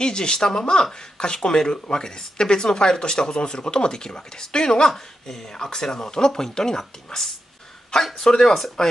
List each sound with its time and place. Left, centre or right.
0.0 s speech: left
4.9 s a woman's voice: centre